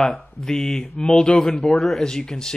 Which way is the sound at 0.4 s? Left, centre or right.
Centre.